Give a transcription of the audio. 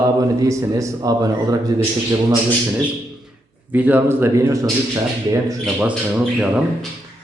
Abone değilseniz abone olarak bize destekte bulunabilirsiniz. Videolarımızı da beğeniyorsanız lütfen beğen tuşuna basmayı unutmayalım.